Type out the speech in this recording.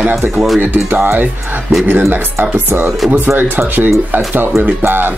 Out that Gloria did die, maybe the next episode. It was very touching. I felt really bad.